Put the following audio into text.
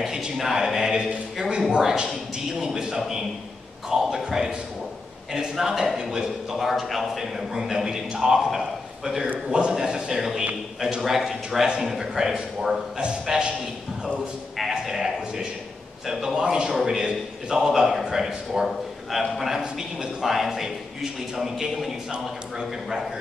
Kid you not, and that is, here we were actually dealing with something called the credit score. And it's not that it was the large elephant in the room that we didn't talk about, but there wasn't necessarily a direct addressing of the credit score, especially post-asset acquisition. So the long and short of it is, it's all about your credit score. When I'm speaking with clients, they usually tell me, Galen, you sound like a broken record.